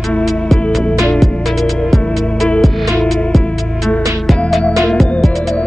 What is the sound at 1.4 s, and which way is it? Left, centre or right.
Heart sounds, centre.